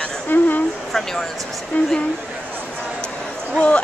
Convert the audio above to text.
From New Orleans specifically. Well,